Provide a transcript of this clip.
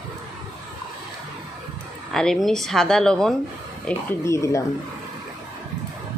আর এমনি সাদা লবণ একটু দিয়ে দিলাম।